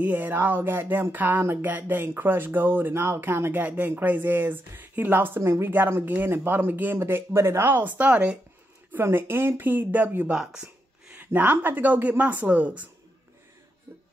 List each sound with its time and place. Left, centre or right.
0.0 s speech: right
9.0 s speech: right
10.3 s speech: centre
11.1 s a sound: right
11.5 s speech: right